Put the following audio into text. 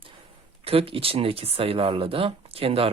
Kök içindeki sayılarla da kendi